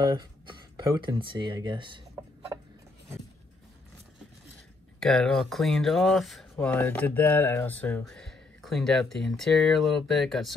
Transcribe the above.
Potency, I guess. Got it all cleaned off. While I did that, I also cleaned out the interior a little bit, got some